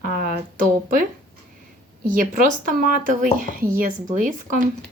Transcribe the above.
топи. Є просто матовий, є з блиском.